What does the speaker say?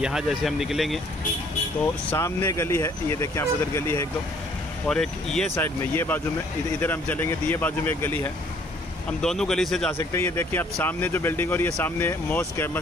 यहाँ जैसे हम निकलेंगे तो सामने गली है, ये देखिए आप उधर गली है एक दो, और एक ये साइड में, ये बाजू में इधर हम चलेंगे तो ये बाजू में एक गली है। हम दोनों गली से जा सकते हैं। ये देखिए आप सामने जो बिल्डिंग और ये सामने मॉस्क है।